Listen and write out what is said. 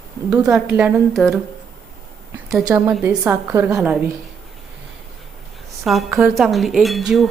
दूध आटल्यानंतर त्याच्यामध्ये साखर घालावी. साखर चांगली एकजीव.